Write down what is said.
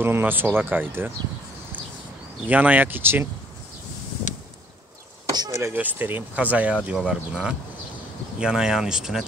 Bununla sola kaydı. Yan ayak için şöyle göstereyim. Kaz ayağı diyorlar buna. Yan ayağın üstüne.